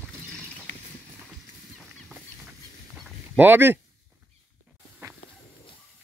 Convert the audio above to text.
Bob!